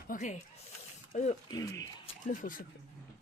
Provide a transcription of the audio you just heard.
Okay. Mofo.